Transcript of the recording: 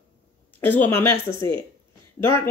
Is what my master said. Dark.